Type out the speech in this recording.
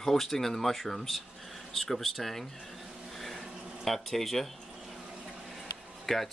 Hosting on the mushrooms, Scopus tang, Aiptasia, got